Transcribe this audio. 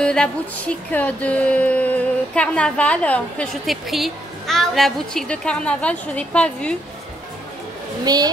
La boutique de carnaval que je t'ai pris. Ah oui. La boutique de carnaval, je ne l'ai pas vue. Mais.